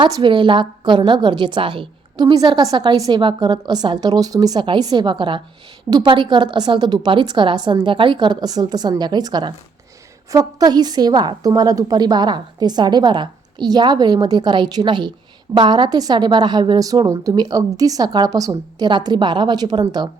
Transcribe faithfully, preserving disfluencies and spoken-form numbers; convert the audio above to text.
त्याच वेळेला करणं गरजेचं आहे. तुम्ही जर का सकाळी सेवा करत असाल तर रोज तुम्ही सकाळी सेवा करा, दुपारी करत असाल तर दुपारीच करा, संध्याकाळी करत असाल तर संध्याकाळीच करा. फक्त ही सेवा तुम्हाला दुपारी बारा ते साडेबारा या वेळेमध्ये करायची नाही. बारा ते साडेबारा हा वेळ सोडून तुम्ही अगदी सकाळपासून ते रात्री बारा वाजेपर्यंत.